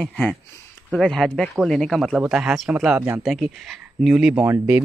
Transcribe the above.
हैं। तो guys hatchback को लेने का मतलब होता है, हैच का मतलब आप जानते हैं कि newly born baby.